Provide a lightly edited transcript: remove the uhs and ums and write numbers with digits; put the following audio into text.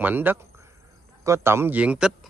Mảnh đất có tổng diện tích.